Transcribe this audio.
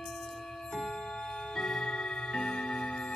(no speech)